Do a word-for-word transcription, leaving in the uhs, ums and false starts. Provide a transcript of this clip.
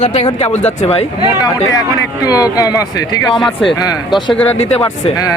বাজারটা এখন কেমন যাচ্ছে ভাই? মোটামুটি এখন একটু কম আছে, ঠিক আছে। কম আছে। হ্যাঁ। দর্শকেরা নিতে পারছে। হ্যাঁ।